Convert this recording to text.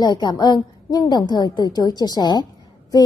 Lời cảm ơn nhưng đồng thời từ chối chia sẻ. Vì.